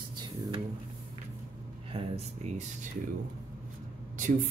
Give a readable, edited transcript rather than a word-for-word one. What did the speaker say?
Two has these two. 2.